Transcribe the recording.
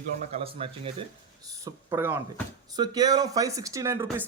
దీంట్లో ఉన్న colours matching అయితే సూపర్గా ఉంటాయి. సో కేవలం 569 రూపీస్.